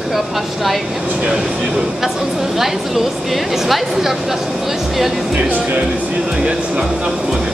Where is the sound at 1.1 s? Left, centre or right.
Right.